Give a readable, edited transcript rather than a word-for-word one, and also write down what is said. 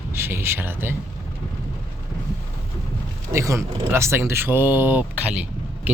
সেই ইশারাতে। দেখুন রাস্তা কিন্তু সব খালি।